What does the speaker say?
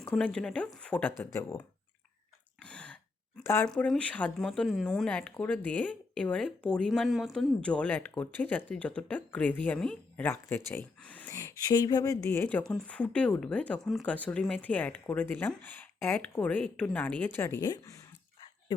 ক্ষণের জন্য এটা ফোটাতে দেবো। তারপরে আমি স্বাদ মতন নুন অ্যাড করে দিয়ে এবারে পরিমাণ মতন জল অ্যাড করছি, যাতে যতটা গ্রেভি আমি রাখতে চাই সেইভাবে দিয়ে যখন ফুটে উঠবে তখন কাসুরি মেথি অ্যাড করে দিলাম। অ্যাড করে একটু নাড়িয়ে চাড়িয়ে।